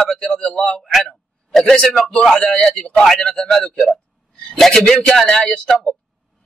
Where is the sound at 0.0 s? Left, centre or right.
Centre.